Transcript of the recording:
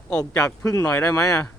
ออกจากผึ้งหน่อยได้ไหมอ่ะ